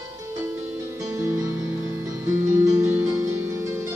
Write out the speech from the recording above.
(no speech)